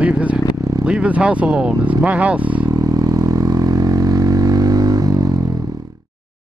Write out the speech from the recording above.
Leave his house alone. It's my house.